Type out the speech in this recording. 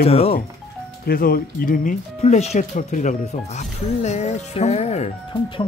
진짜요? 그래서 이름이 flat shell turtle이라 그래서. 아, flat shell. 평평.